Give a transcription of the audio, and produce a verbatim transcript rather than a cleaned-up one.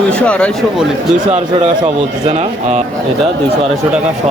দুইশো আড়াইশো বলি। দুইশো আড়াইশো টাকা সব বলতেছে না? আহ, এটা দুইশো আড়াইশো টাকা।